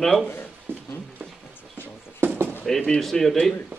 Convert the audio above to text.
No? A, B, C, or D?